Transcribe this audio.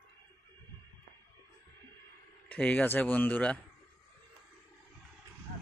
ঠিক আছে বন্ধুরা।